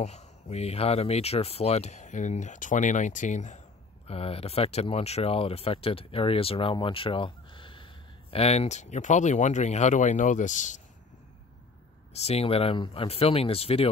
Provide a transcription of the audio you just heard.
We had a major flood in 2019. It affected Montreal. It affected areas around Montreal. And you're probably wondering, how do I know this? Seeing that I'm filming this video.